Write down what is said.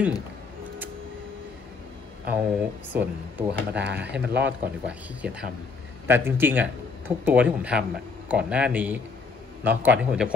เอาส่วนตัวธรรมดาให้มันรอดก่อนดีกว่าขี้เกียจทำแต่จริงๆอ่ะทุกตัวที่ผมทำอ่ะก่อนหน้านี้ เนาะก่อนที่ผมจะ